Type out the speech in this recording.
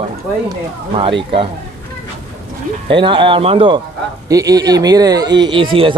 Marica. Hey, Armando, y mire, y si le